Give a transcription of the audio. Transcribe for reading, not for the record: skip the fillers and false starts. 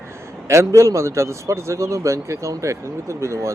NBL money transfer, যে কোনো bank অ্যাকাউন্টে 1 রিঙ্গিতের বিনিময়ে।